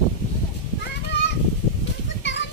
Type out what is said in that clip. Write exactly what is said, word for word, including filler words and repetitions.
Pupunta kami.